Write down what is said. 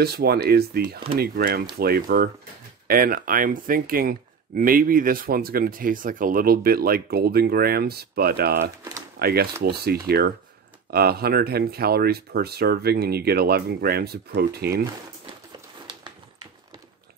This one is the Honey Graham flavor, and I'm thinking maybe this one's going to taste like a little bit like Golden Grahams, but I guess we'll see here. 110 calories per serving, and you get 11 grams of protein.